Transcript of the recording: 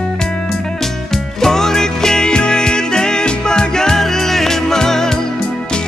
Porque yo he de pagarle mal.